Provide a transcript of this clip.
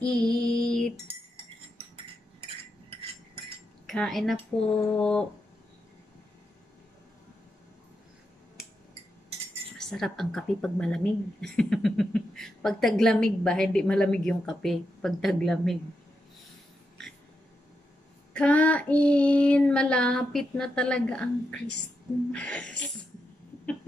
Eat. Kain na po. Masarap ang kape pag malamig. Pag taglamig ba, hindi malamig yung kape. Pag taglamig. Kain! Malapit na talaga ang Christmas.